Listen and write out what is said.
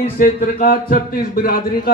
क्षेत्र का 36 बिरादरी का।